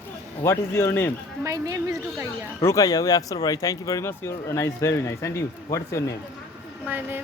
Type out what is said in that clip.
What is your name? My name is Rukaiya. Rukaya, you absolutely right. Thank you very much. You're nice, very nice. And you, what is your name? My name.